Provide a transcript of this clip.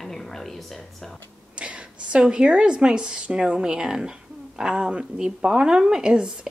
I didn't really use it, so. So here is my snowman. The bottom is